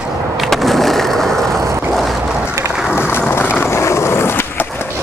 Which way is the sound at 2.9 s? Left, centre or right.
Left.